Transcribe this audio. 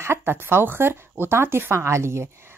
حتى تفوخر وتعطي فعالية.